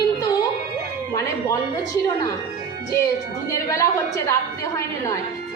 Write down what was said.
কিন্তু মানে বন্ধ ছিল না যে দিনের বেলা হচ্ছে রাত্রে হয়নি, নয়।